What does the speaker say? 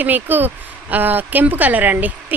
మీకు కెంపు కలర్ అండి.